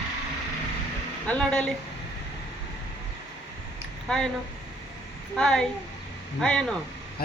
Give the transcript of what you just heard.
ಅಲ್ಲಿ ನೋಡಲ್ಲಿ. ಹಾಯ್ ಏನು, ಹಾಯ್ ಹಾಯ್ ಏನು.